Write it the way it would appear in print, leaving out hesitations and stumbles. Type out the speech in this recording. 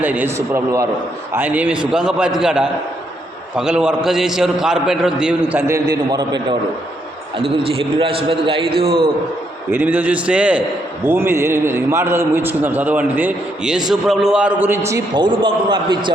ఆయన యేసు ప్రభులు వారు. ఆయన ఏమి సుఖంగా బతికాడా? పగలు వర్క్ చేసేవారు, కార్పెంటర్, దేవుని తండ్రి దేవుని మొరపెట్టేవాడు. అందుగురించి హెబ్రీ రాసిన పత్రిక 5:8 చూస్తే భూమి, ఈ మాట చదివి ముగించుకుందాం, చదవండి. యేసు ప్రభులు వారి గురించి పౌలు భక్తుడు రాపించాడు.